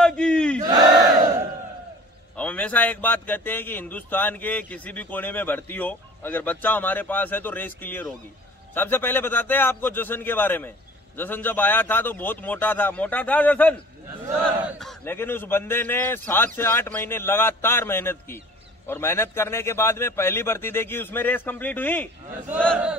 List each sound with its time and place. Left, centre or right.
0.0 s battle cry: centre
0.6 s battle cry: centre
2.3 s a man's voice: centre
14.2 s a man's voice: centre